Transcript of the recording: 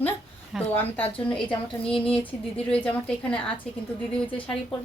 না, তো আমি তার জন্য এই জামাটা নিয়ে নিয়েছি। দিদির ওই জামাটা এখানে আছে, কিন্তু দিদি ওই যে শাড়ি পরবে।